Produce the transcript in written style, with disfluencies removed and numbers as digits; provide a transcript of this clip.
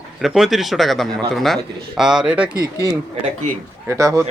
এটা 3500 টাকা দাম মাত্র না? 3500। আর এটা কি কিং? এটা কিং। এটা।